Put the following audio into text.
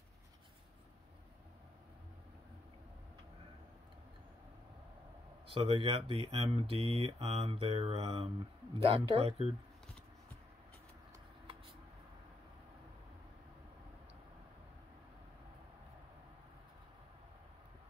So they got the MD on their name placard.